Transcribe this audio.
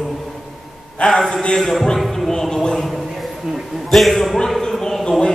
Isaac, there's a breakthrough on the way. There's a breakthrough on the way.